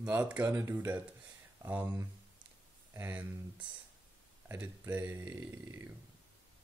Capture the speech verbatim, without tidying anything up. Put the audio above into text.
Not gonna do that. Um, and I did play.